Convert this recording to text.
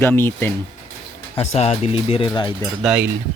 Gamitin as a delivery rider dahil.